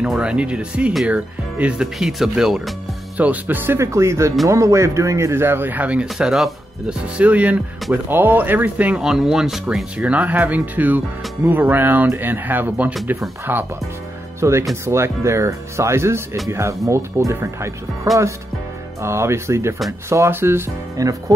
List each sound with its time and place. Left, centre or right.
0.2 s speech: centre
3.2 s a man's voice: right; by 6.5 s centre
7.2 s speech: centre
9.9 s a man's voice: centre
14.4 s speech: right
18.9 s speech: right
21.0 s speech: right